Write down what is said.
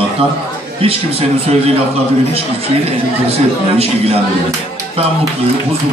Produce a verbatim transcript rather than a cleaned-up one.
Hiç kimsenin söylediği laflar da beni hiç kimseyi de enterese etmiyor, hiç ilgilendirmiyor. Ben mutluyum, huzurluyum.